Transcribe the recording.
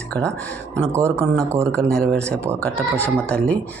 ఇక్కడ మనం కోరుకున్న కోరికలు నెరవేర్చే కట్టపోచమ్మ తల్లి.